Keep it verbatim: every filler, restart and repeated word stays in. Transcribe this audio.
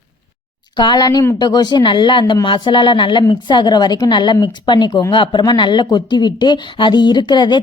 காளானி முட்டைகோசு நல்லா அந்த மசாலாவில் நல்லா மிக்ஸ் ஆகுற வரைக்கும் நல்லா மிக்ஸ் பண்ணிக்கோங்க. அப்புறமா நல்லா கொத்தி விட்டு அது இருக்கிறதே.